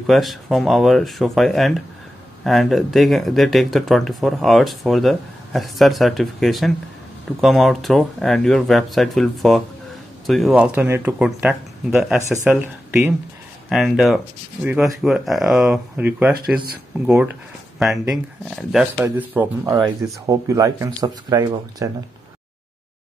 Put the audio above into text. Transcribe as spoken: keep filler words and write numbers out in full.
Request from our Shopify end, and they they take the twenty-four hours for the S S L certification to come out through, and your website will work. So you also need to contact the S S L team, and uh, because your uh, request is got pending, that's why this problem arises. Hope you like and subscribe our channel.